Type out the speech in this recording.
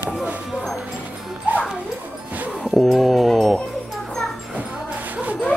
おお。